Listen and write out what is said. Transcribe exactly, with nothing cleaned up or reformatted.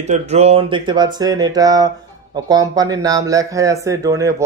তো ড্রোন দেখতে পাচ্ছেন, এটা কোম্পানির নাম লেখাই আছে ড্রোনে।